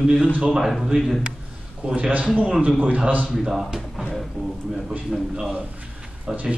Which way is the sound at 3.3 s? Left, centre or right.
Centre.